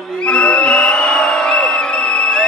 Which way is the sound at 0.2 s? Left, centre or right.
Left.